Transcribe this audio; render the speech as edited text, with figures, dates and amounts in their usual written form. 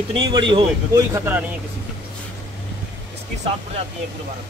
कितनी बड़ी हो कोई खतरा नहीं है किसी के। इसकी 7 प्रजाति है पूरे भारत।